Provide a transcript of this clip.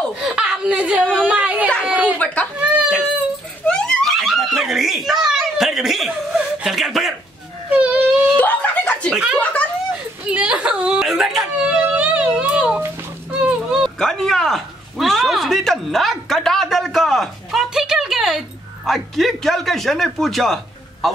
आपने जेबो माय। उठ बैठ कर। एक बात फेर देबही, फेर देबही, चल कर पकड़। तू कथी कर छी? तू कर। बैठ कर। कनिया उ ससुरी त नाक कटा देलक। कथी केलकै? आ की केलकै से नहीं पूछ।